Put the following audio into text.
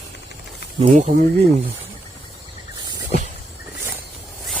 หนูเขาไม่วิ่ง